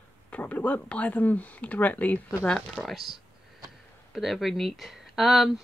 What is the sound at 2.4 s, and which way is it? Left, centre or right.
Speech, centre.